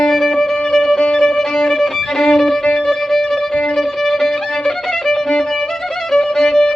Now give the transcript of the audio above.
(no speech)